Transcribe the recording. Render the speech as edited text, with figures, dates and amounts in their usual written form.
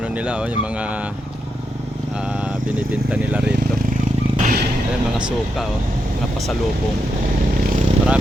Ano nila oh, yung mga binibinta nila rito. Ayan, mga suka oh, mga pasalubong. Marami.